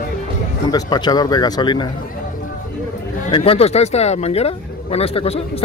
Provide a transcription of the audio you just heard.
Un despachador de gasolina. ¿En cuánto está esta manguera? Bueno, esta cosa, este